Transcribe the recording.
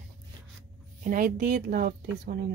And I did love this one in